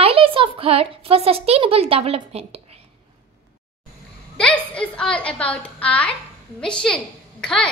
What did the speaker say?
Highlights of Ghar for Sustainable Development. This is all about our mission, Ghar.